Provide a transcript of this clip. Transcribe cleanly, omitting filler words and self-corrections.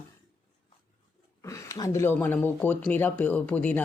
అందులో మనము కొత్తిమీర, పుదీనా.